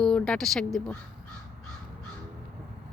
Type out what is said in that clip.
ডাঁটা শাক দিব।